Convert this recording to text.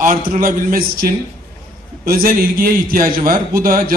Artırılabilmesi için özel ilgiye ihtiyacı var. Bu da